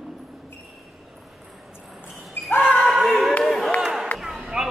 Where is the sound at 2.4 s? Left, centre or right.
Left.